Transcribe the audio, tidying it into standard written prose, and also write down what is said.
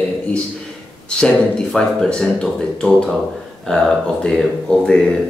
Is 75% of the total of the